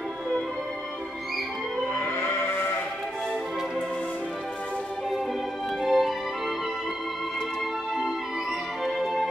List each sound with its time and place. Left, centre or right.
2.0 s sheep: left
5.8 s music: centre
8.8 s music: centre